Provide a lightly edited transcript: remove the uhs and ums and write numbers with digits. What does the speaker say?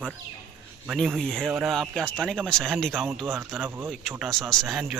पर बनी हुई है। और आपके आस्थाने का मैं सहन दिखाऊं तो हर तरफ एक छोटा सा सहन जो।